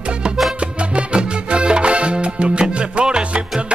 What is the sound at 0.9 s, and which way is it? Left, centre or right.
Music, right.